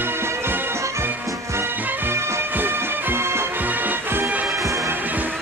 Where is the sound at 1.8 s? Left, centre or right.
Right.